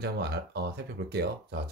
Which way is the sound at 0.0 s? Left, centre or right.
Right.